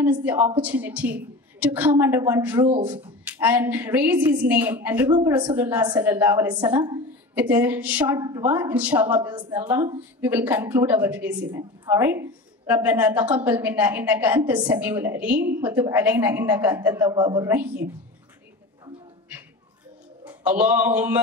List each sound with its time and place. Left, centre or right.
0.0 s a woman's voice: centre
6.5 s a woman's voice: centre
20.2 s a man's voice: centre